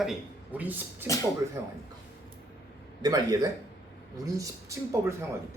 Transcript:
아니, 우린 십진법을 사용하니까. 내 말 이해돼? 우린 십진법을 사용하기 때문에.